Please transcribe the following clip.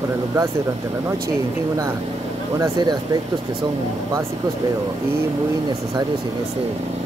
Para alumbrarse durante la noche, en fin, una serie de aspectos que son básicos pero y muy necesarios en este